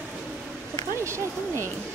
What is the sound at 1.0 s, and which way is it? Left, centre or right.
Speech, right.